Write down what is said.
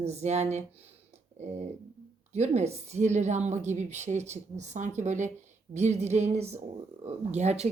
Yani diyorum ya, sihirli lamba gibi bir şey çıkmış. Sanki böyle bir dileğiniz gerçek.